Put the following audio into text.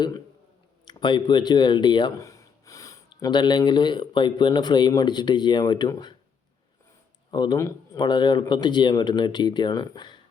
Pipe വെച്ച് weld ചെയ്യാം. അതല്ലെങ്കിൽ പൈപ്പ് തന്നെ ഫ്രെയിം അടിച്ചിട്ട് ചെയ്യാൻ പറ്റും. അതും വളരെ എളുപ്പത്തിൽ ചെയ്യാൻ പറ്റുന്ന ഒരു രീതിയാണ്.